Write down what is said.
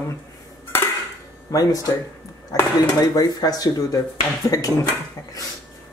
My mistake. Actually, my wife has to do the unpacking.